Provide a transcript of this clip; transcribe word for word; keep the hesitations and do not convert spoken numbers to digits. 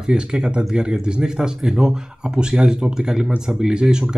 Και κατά τη διάρκεια της νύχτας, ενώ απουσιάζει το Optical Image Stabilization.